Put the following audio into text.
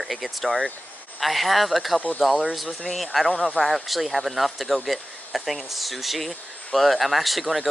It gets dark. I have a couple dollars with me. I don't know if I actually have enough to go get a thing of sushi, but I'm actually going to go.